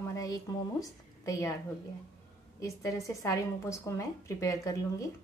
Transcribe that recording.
हमारा एक मोमोज तैयार हो गया है। इस तरह से सारे मोमोज को मैं प्रिपेयर कर लूँगी।